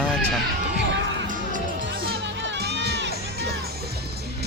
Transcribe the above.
아, 참.